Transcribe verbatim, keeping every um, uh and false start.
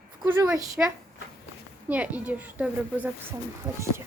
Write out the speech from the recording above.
Wkurzyłeś się? Nie, idziesz. Dobra, bo za psem. Chodźcie.